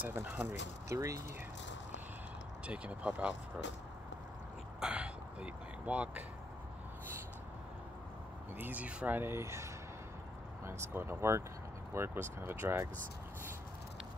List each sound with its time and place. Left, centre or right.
0.0 s speech: right
0.8 s speech: right
2.6 s speech: centre
4.7 s speech: centre
8.5 s speech: right